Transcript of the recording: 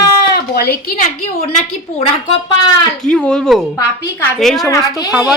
বলে কি নাকি ওর নাকি পোড়া কপাল। কি বলবো, বাপি কাজে যাওয়ার এই সমস্ত আগে খাবার।